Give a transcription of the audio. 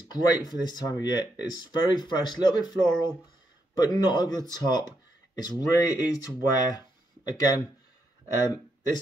Great for this time of year. It's very fresh, a little bit floral, but not over the top. It's really easy to wear. Again, this